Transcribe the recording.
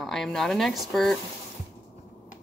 I am not an expert.